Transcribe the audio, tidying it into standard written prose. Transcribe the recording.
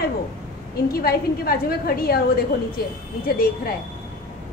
है वो, इनकी वाइफ इनके बाजू में खड़ी है और वो देखो नीचे नीचे देख रहा है।